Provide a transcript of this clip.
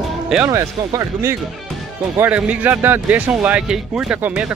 É ou não é? Você concorda comigo? Concorda comigo? Já deixa um like aí, curta, comenta.